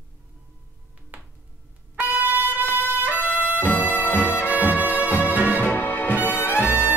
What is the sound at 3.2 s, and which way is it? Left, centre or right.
Music, left.